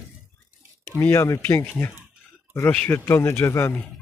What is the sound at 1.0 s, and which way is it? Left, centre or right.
Speech, left.